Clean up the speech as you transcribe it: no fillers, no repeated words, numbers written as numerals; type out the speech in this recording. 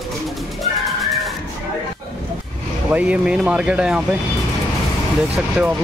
तो भाई ये मेन मार्केट है यहाँ पे, देख सकते हो आप।